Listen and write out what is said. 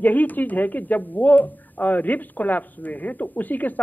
यही चीज है कि जब वो रिब्स कोलैप्स हुए हैं तो उसी के।